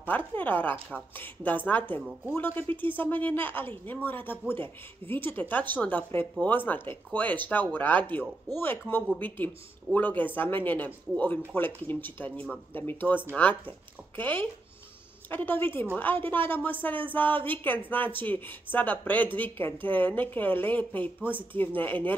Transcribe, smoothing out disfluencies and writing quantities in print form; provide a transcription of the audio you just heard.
Partnera raka. Da znate, mogu uloge biti zamenjene, ali ne mora da bude. Vi ćete tačno da prepoznate ko je šta uradio. Uvek mogu biti uloge zamenjene u ovim kolektivnim čitanjima. Da mi to znate, ok? Ajde da vidimo, ajde nadamo se za vikend, znači sada pred vikend, neke lepe i pozitivne energije.